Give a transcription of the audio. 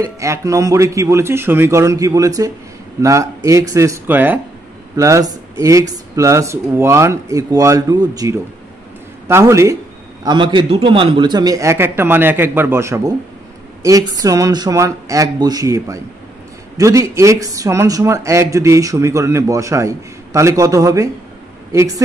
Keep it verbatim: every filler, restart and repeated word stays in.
এক নম্বরে কি বলেছে? সমীকরণ কি বলেছে না, x square plus x plus one equal to zero. তাহলে আমাকে দুটো মান বলেছে, আমি এক একটা মান এক একবার বসাবো। এক্স সমান সমান এক বসিয়ে পাই। যদি এক্স সমান সমান এক যদি এই সমীকরণে বসাই, তাহলে কত হবে? এক্স।